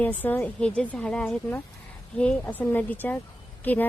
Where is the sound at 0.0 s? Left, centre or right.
Left.